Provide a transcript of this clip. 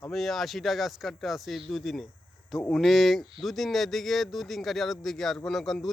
আমি 80টা গাছ কাটতে আছি দুদিনে। তো উনি দুদিন এদিকে, দুদিন কাটি আরেক দিকে, আর মনে করেন।